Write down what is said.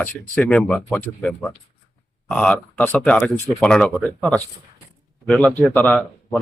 আছে, সে member, panchayat member, আর তার সাথে আরেকজন ছিল পানানগরে, তারা ছিল। দেখলাম যে তারা মানে